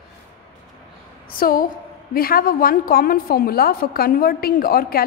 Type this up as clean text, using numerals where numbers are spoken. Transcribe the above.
So we have a one common formula for converting or